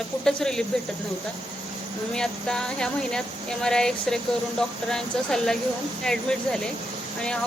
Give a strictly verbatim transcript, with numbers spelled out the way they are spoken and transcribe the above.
कुठंच रिलीफ भेटत नव्हता. मग मी आत्ता ह्या महिन्यात M R I, x ray करून, डॉक्टरांचा सल्ला घेऊन ॲडमिट झाले आणि.